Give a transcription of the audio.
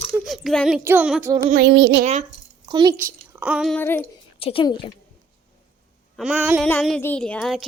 Güvenlikçi olmak zorundayım yine ya. Komik anları çekemeyeceğim. Aman önemli değil ya.